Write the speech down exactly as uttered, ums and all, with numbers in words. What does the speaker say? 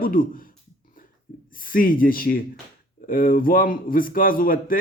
Буду, сидячи, е, вам висказувати те,